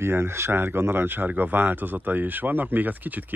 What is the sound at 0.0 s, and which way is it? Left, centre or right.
Speech, right.